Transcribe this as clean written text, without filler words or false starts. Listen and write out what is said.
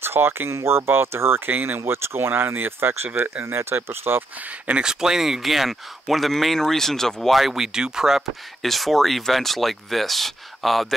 Talking more about the hurricane and what's going on and the effects of it and that type of stuff, and explaining again one of the main reasons of why we do prep is for events like this.